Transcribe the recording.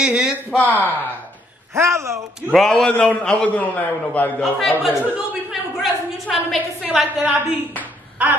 His pie. Hello. Bro, I wasn't online with nobody though. Okay, but you do be playing with girls and you trying to make it seem like that I be.